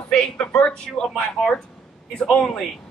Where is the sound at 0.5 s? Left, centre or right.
Left.